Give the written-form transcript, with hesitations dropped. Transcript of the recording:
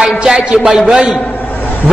ងចែកជា3វ័យ។